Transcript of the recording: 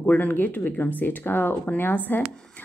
Golden gate Vikram Seth का उपन्यास है।